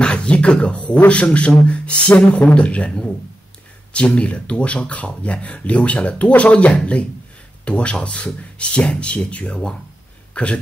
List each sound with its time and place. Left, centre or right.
0.0 s speech: left